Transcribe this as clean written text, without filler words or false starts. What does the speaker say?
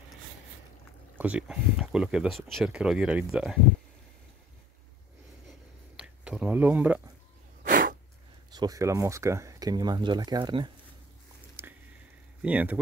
Così è quello che adesso cercherò di realizzare. Torno all'ombra, soffio la mosca che mi mangia la carne. E niente.